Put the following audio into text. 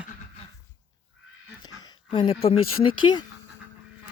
У мене помічники.